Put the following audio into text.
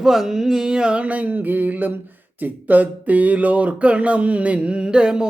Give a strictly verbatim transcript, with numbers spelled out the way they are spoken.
ഭംഗിയാണെങ്കിലും ചിത്തത്തിലോർക്കണം നിന്റെ.